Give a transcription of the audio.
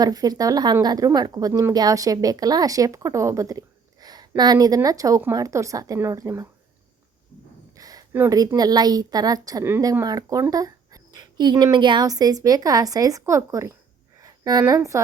ಬರ್ಫಿ ಇರ್ತಾವಲ್ಲ, ಹಾಗಾದರೂ ಮಾಡ್ಕೊಬೋದು. ನಿಮ್ಗೆ ಯಾವ ಶೇಪ್ ಬೇಕಲ್ಲ ಆ ಶೇಪ್ ಕೊಟ್ಕೋಬೋದು ರೀ. ನಾನು ಇದನ್ನು ಚೌಕ್ ಮಾಡಿ ತೋರ್ಸಾತೇನೆ ನೋಡಿರಿ ನಿಮಗೆ. ನೋಡಿರಿ, ಇದನ್ನೆಲ್ಲ ಈ ಥರ ಚೆಂದಾಗಿ ಮಾಡ್ಕೊಂಡು ಈಗ ನಿಮಗೆ ಯಾವ ಸೈಜ್ ಬೇಕು ಆ ಸೈಜ್ ಕೊರ್ಕೊರಿ. ನಾನು.